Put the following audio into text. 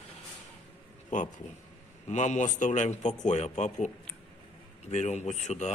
Папу. Маму оставляем в покое, а папу берем вот сюда.